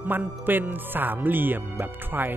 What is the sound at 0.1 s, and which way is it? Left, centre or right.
Speech, right.